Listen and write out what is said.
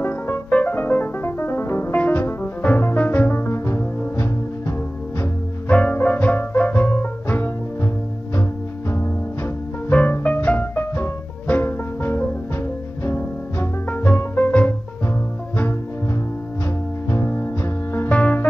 (no speech)